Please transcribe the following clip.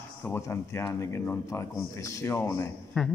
Dopo tanti anni che non fa confessione.